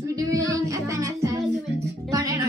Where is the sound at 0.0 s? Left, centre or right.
Centre.